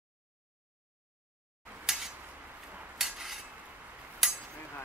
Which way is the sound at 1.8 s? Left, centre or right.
Centre.